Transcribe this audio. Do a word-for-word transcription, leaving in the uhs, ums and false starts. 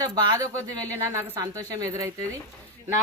బాధ కొద్ది వెళ్ళినా నాకు సంతోషం ఎదురవుతుంది. నా.